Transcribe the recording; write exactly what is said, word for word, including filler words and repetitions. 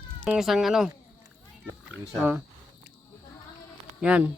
Yung isang ano. Yung isa. Oh. Yan.